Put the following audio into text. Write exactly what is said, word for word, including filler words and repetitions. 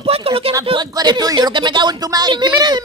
Puerco lo que eres tú. Puerco eres tú, yo lo que me cago en tu madre. Mira,